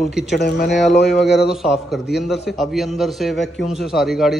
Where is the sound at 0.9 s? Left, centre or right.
Left.